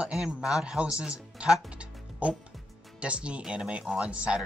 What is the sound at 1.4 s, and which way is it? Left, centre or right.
Speech, right.